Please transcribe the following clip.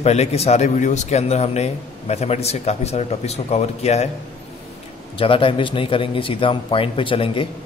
पहले के सारे वीडियोस के अंदर हमने मैथमेटिक्स के काफ़ी सारे टॉपिक्स को कवर किया है। ज़्यादा टाइम वेस्ट नहीं करेंगे, सीधा हम पॉइंट पे चलेंगे।